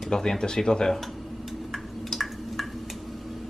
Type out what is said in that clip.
Y los dientecitos de ajo.